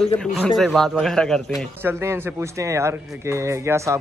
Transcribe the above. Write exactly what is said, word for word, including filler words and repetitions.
उनसे बात वगैरह करते हैं। चलते हैं, इनसे पूछते हैं यार कि क्या हिसाब।